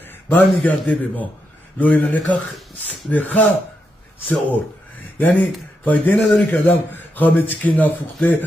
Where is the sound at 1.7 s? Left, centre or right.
Left.